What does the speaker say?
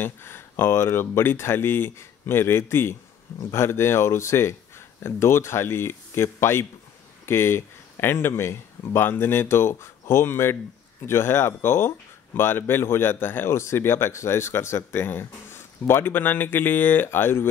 और बड़ी थाली में रेती भर दें और उसे दो थाली के पाइप के एंड में बांधने, तो होममेड जो है आपका वो बारबेल हो जाता है और उससे भी आप एक्सरसाइज कर सकते हैं। बॉडी बनाने के लिए आयुर्वेद।